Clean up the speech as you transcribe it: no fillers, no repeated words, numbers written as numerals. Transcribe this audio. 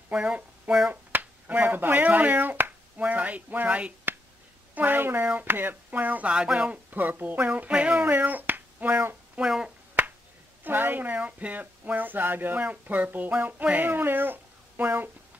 I talk about tight, tight, tight, tight, pimp, saga, purple pants. Tight, pimp, saga, purple pants.